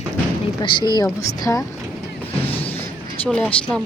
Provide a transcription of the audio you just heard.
এই পাশে এই অবস্থা। চলে আসলাম।